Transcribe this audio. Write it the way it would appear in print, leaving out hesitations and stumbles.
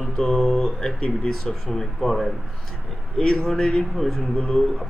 তো অ্যাক্টিভিটিস সবসময় করেন, এই ধরনের ইনফরমেশনগুলো।